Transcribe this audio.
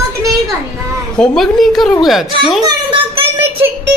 नहीं करना है। होमवर्क नहीं करोगे आज? क्यों? करूंगा, कल मैं छुट्टी।